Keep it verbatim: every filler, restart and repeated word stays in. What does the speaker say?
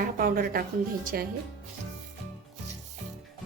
चहा पावडर टाकून घ्यायची आहे.